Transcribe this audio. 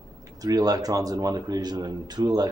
Three electrons in one equation and two